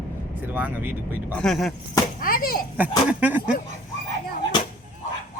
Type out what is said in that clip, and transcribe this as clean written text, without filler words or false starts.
சரி வாங்க வீட்டுக்கு போயிட்டு பார்ப்போம்.